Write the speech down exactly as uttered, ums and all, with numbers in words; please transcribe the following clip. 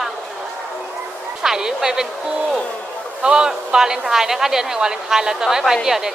ใส่ไปเป็นคู่ เพราะว่าวาเลนไทน์นะคะ เดือนแห่งวาเลนไทน์เราจะไม่ไปเดี่ยวเด็ด